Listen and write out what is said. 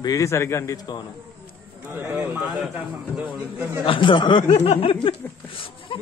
బీడీ సరిగ్గా అంటించుకోను.